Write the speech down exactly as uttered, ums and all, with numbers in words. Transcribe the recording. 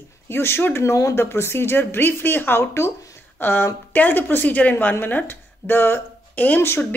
You should know the procedure briefly, how to uh, tell the procedure in one minute. The aim should be